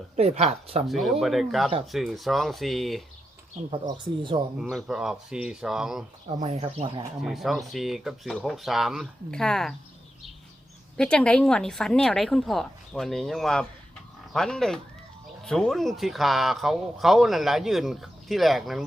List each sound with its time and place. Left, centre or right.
0.2 s speech: right
0.9 s speech: centre
3.7 s speech: right
4.6 s speech: centre
6.2 s speech: right
7.2 s speech: centre
10.9 s speech: centre